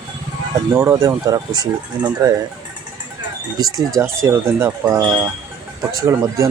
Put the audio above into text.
ಅದು ನೋಡೋದೇ ಒಂಥರ ಖುಷಿ. ಏನಂದರೆ ಬಿಸಿಲು ಜಾಸ್ತಿ ಇರೋದ್ರಿಂದ ಪಕ್ಷಿಗಳು ಮಧ್ಯಾಹ್ನ.